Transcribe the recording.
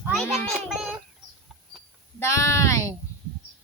โอ้ยมันติดมือ ได้